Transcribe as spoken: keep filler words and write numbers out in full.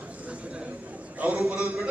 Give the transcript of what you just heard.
ಅವರು ಬರೋದು ಬೇಡ.